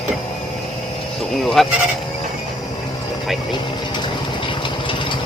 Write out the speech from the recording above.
สูงอยู่ครับ ถอยไป